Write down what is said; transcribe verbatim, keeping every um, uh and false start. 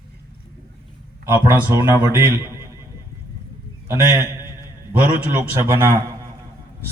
આપણા સૌના વડીલ અને ભરૂચ લોકસભાના.